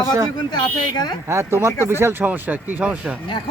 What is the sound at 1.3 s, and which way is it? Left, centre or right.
Speech, right.